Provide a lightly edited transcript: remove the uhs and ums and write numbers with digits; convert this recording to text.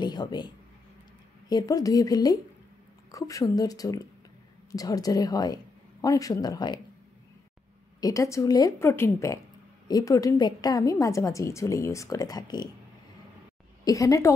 হবে। এরপর ধুয়ে ফেললেই খুব সুন্দর চুল ঝরঝরে হয়, অনেক সুন্দর হয়। এটা চুলের প্রোটিন প্যাক। এই প্রোটিন প্যাকটা আমি মাঝে মাঝেই চুলে ইউজ করে থাকি। এখানে।